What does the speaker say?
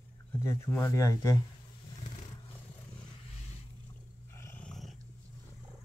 이제 주말이야 이제.